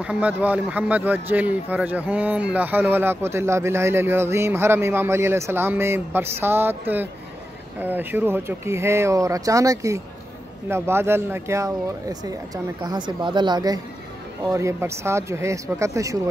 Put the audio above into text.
मोहम्मद व आलि मोहम्मद वज्जिल फरजहुम ला हौल वला कुव्वता इल्ला बिल्लाहिल अलीय्यिल अज़ीम। हरम इमाम अली अलैहिस्सलाम में बरसात शुरू हो चुकी है और अचानक ही न बादल न क्या, और ऐसे अचानक कहाँ से बादल आ गए और ये बरसात जो है इस वक्त शुरू।